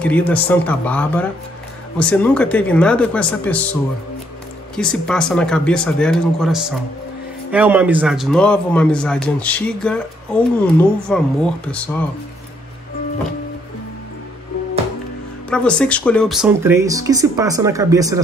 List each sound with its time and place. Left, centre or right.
0.0 s speech: centre
4.7 s speech: centre
15.5 s speech: centre